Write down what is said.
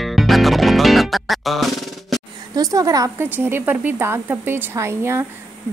दोस्तों, अगर आपके चेहरे पर भी दाग धब्बे, झाइयाँ,